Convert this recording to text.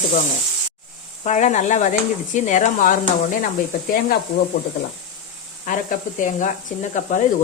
பழம் நல்லா வதங்கிடுச்சு. நிறம் மாறின உடனே நம்ம இப்போ தேங்காய் பூவை போட்டுக்கலாம். அரை கப்பு தேங்காய், சின்ன கப்பால் இது.